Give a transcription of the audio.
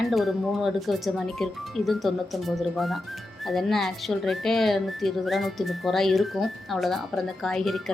ஒரு 3 அடுக்கு வச்ச மணிக்கு இருக்குது. இதுவும் 99 ரூபா தான். அது என்ன ஆக்சுவல் ரேட்டே 120 ரூபா 130 ரூபா இருக்கும், அவ்வளோதான். அப்புறம் இந்த காய்கறி.